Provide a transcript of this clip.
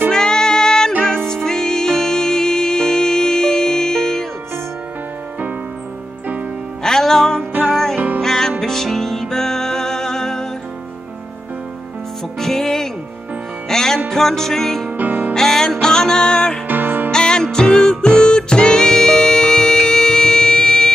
Flanders Fields, and Lone Pine and Beersheba, for king and country and honor and duty.